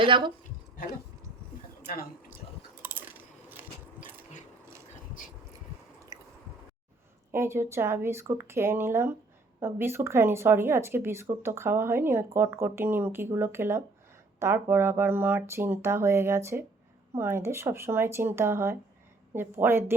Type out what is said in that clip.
দেখো ভালো, দাঁড়াও একটু জল খাচ্ছি। এই যে চা বিস্কুট খেয়ে নিলাম। বিস্কুট খাইনি, সরি, আজকে বিস্কুট তো খাওয়া হয়নি, ওই কটকটি নিমকিগুলো খেলাম। তারপর আবার মার চিন্তা হয়ে গেছে, মায়েদের সবসময় চিন্তা হয় যে পরের দিন।